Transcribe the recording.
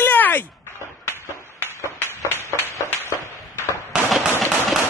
Стреляй!